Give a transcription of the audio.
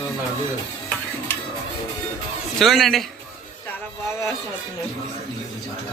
చూడండి. చాలా బాగా వాసన వస్తుంది.